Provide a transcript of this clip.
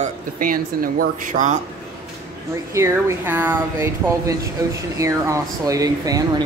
The fans in the workshop. Right here we have a 12-inch Oceanaire oscillating fan running